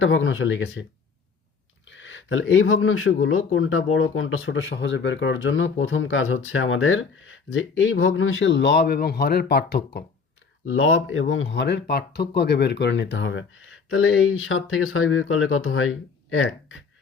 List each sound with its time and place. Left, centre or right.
0.0 s speech: left
1.9 s speech: left
10.7 s speech: left